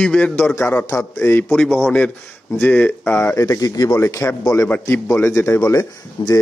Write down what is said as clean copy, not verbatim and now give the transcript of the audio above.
টিপের দরকার, অর্থাৎ এই পরিবহনের যে এটাকে কি বলে, খ্যাপ বলে বা টিপ বলে, যেটাই বলে, যে।